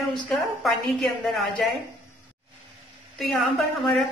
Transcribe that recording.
उसका पानी के अंदर आ जाए। तो यहाँ पर हमारा